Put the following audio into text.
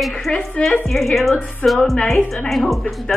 Merry Christmas. Your hair looks so nice and I hope it's done.